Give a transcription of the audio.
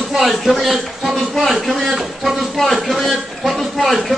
Blind, Killian, Tucker's blind, Killian, Tucker's blind, Killian, Tucker's blind.